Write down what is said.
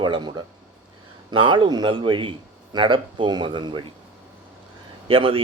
வளமுடன். நாளும் நல்வழி நடப்போம் அதன் வழி. எமது.